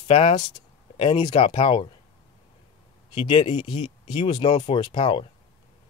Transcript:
Fast and he's got power. He was known for his power.